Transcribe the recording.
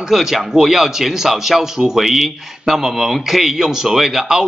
课讲过，要减少消除回音，那么我们可以用所谓的凹。